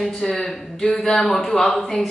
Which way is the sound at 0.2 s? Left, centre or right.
Centre.